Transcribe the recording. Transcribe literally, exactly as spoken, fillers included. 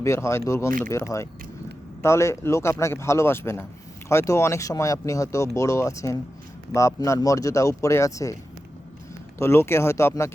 বের হয়, দুর্গন্ধ বের হয়, তাহলে লোক আপনাকে ভালোবাসবে না। হয়তো অনেক সময় আপনি হয়তো বড় আছেন বা আপনার মর্যাদা উপরে আছে, তো লোকে হয়তো আপনাকে।